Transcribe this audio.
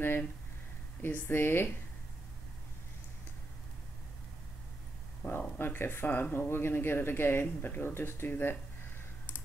Name is there. Well, okay, fine. Well, we're going to get it again, but we'll just do that.